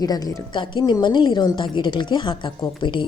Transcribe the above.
ಗಿಡಗಳಿರೋಕ್ಕಾಗಿ ನಿಮ್ಮ ಮನೇಲಿರುವಂಥ ಗಿಡಗಳಿಗೆ ಹಾಕಕ್ಕೆ ಹೋಗ್ಬೇಡಿ.